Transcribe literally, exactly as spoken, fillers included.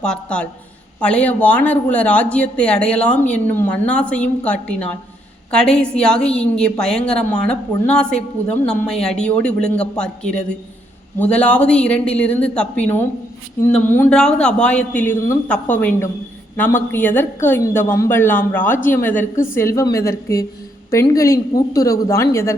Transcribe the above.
பார்த்தாள். பழைய வாணர்குல ராஜ்யத்தை அடையலாம் என்னும் மண்ணாசையும் காட்டினாள். கடைசியாக இங்கே பயங்கரமான பொன்னாசைப் பூதம் நம்மை அடியோடு விழுங்கப் பார்க்கிறது. முதலாவது இரண்டிலிருந்து தப்பினோம். இந்த மூன்றாவது அபாயத்திலிருந்தும் தப்ப வேண்டும். நமக்கு எதற்கு இந்த வம்பெல்லாம்? ராஜ்யம் எதற்கு? செல்வம் எதற்கு? பெண்களின் கூட்டுறவுதான் எதற்கு?